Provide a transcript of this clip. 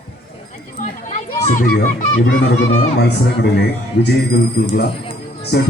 ശ്രദ്ധിക്കുക, ഇവിടെ നടക്കുന്ന മത്സരങ്ങളിലെ വിജയികൾക്കുള്ള.